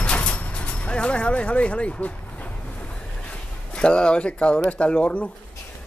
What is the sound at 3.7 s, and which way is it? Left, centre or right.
Speech, centre.